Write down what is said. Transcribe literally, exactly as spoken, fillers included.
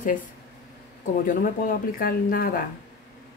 Como yo no me puedo aplicar nada.